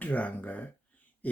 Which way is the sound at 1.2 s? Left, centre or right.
Left.